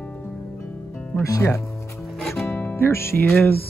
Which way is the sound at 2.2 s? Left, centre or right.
Centre.